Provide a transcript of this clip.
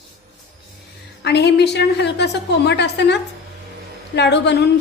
आणि हे मिश्रण हलकंसं कोमट असतानाच लाडू बनवून.